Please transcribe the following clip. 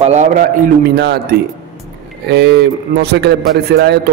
Palabra Illuminati. No sé qué le parecerá esto.